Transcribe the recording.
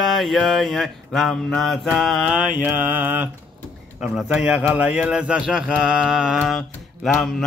Lamnatayach, Lamnatayach al ayelet hashachar.